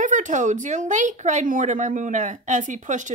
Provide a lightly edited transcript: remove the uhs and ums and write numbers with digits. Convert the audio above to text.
River Toads, you're late, cried Mortimer Mooner as he pushed